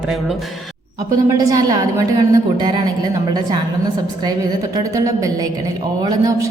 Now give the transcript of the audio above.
ഉള്ളൂ. അപ്പോൾ നമ്മളുടെ ചാനൽ ആദ്യമായിട്ട് കാണുന്ന കൂട്ടുകാരാണെങ്കിൽ നമ്മളുടെ ചാനലൊന്ന് സബ്സ്ക്രൈബ് ചെയ്ത് തൊട്ടടുത്തുള്ള ബെല്ലൈക്കണിൽ ഓൾ എന്ന ഓപ്ഷൻ.